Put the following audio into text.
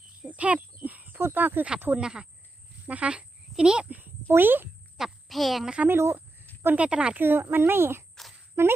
แทบพูดก็คือขาดทุนนะคะ ทีนี้ปุ๋ยกับแพงนะคะ ไม่รู้กลไกตลาดคือมันไม่